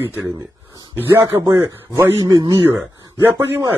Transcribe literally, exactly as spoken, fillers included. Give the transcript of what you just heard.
Якобы во имя мира. Я понимаю,